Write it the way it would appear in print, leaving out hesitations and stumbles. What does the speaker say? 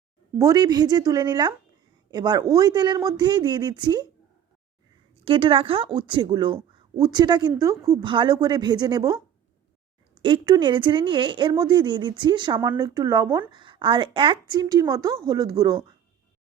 বড়ি ভেজে তুলে নিলাম। এবার ওই তেলের মধ্যেই দিয়ে দিচ্ছি কেটে রাখা উচ্ছেগুলো। উচ্ছেটা কিন্তু খুব ভালো করে ভেজে নেব। একটু নেড়েচেড়ে নিয়ে এর মধ্যে দিয়ে দিচ্ছি সামান্য একটু লবণ আর এক চিমটির মতো হলুদ গুঁড়ো।